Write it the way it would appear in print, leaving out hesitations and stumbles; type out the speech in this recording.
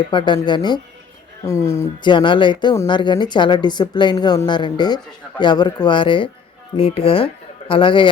భయపడ్డాను కానీ జనాలు అయితే ఉన్నారు కానీ చాలా డిసిప్లైన్గా ఉన్నారండి. ఎవరికి వారే నీట్గా. అలాగే.